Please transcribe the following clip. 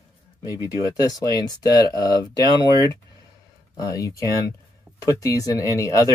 Maybe do it this way instead of downward. You can put these in any other.